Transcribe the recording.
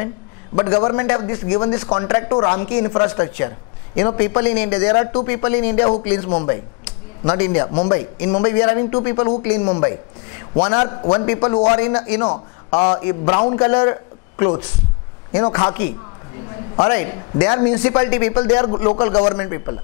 But government have given this contract to Ramky Infrastructure. You know, people in India, there are two people in India who cleans Mumbai. Not India, Mumbai. In Mumbai, we are having two people who clean Mumbai. One people who are in, you know, brown color clothes, you know, khaki. Alright, they are municipality people, they are local government people.